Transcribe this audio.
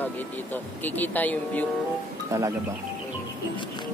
Bagay dito. Kikita yung view. Talaga ba?